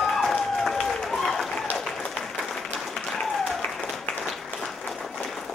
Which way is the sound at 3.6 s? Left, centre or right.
Left.